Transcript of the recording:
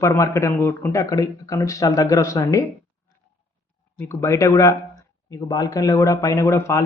Market అని కొట్టుకుంటే అక్కడ నుంచి చాలా దగ్గర వస్తుందండి. మీకు బయట కూడా, మీకు బాల్కనీలో కూడా పైన కూడా ఫాల్.